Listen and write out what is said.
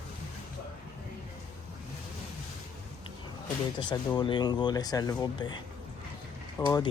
Dito sa dulo yung gulay sa loob eh. Oh,